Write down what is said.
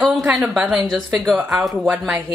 Own kind of butter and just figure out what my hair